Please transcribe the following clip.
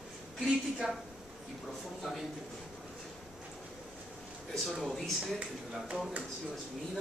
Crítica y profundamente preocupante. Eso lo dice el relator de Naciones Unidas.